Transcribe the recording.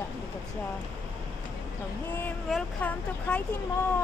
Dito siya. From him, welcome to Kai Tin Mall.